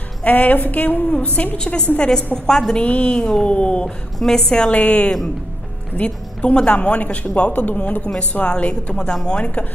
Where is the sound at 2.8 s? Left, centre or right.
Left.